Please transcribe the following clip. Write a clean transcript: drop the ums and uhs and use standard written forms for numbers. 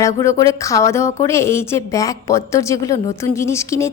তাড়াহুড়ো করে খাওয়া দাওয়া করে এই যে ব্যাগপত্র যেগুলো নতুন জিনিস কিনে।